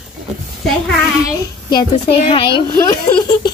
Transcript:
Say hi. You have to say hi.